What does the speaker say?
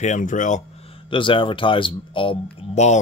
RPM drill. Does advertise all ball